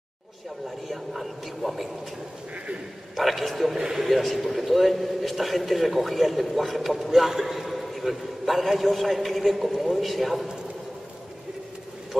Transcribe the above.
¿Cómo se hablaría antiguamente? Para que este hombre escribiera así, porque toda esta gente recogía el lenguaje popular. Y Vargas Llosa escribe como hoy se habla.